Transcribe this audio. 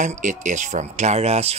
It is from Clara's